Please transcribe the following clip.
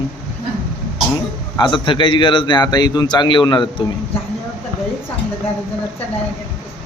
हं? आता थकायची गरज नाही, आता इथून चांगले होणार आहेत तुम्ही. झाल्यावर तर लई चांगलं झालं, जरा चढायला गेलं.